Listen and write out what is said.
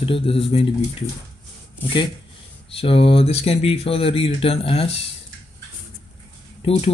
This is going to be 2. Okay, so this can be further rewritten as 2 2.